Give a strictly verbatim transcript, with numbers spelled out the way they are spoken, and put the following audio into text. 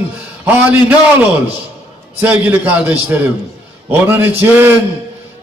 Hali ne olur sevgili kardeşlerim? Onun için.